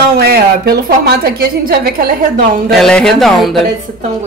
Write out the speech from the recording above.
Não, é, ó, pelo formato aqui a gente já vê que ela é redonda. Ela é redonda. Parece tão